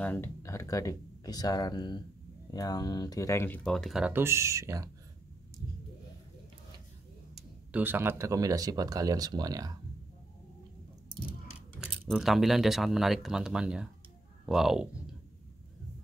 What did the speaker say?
Harga di kisaran yang di range di bawah 300 ya. Itu sangat rekomendasi buat kalian semuanya. Untuk tampilan dia sangat menarik teman-teman ya. Wow.